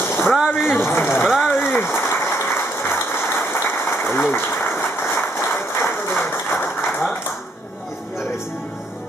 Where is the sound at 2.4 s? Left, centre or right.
Left.